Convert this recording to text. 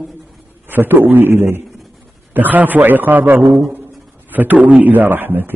فتؤوي إليه، تخاف عقابه فتؤوي إلى رحمته.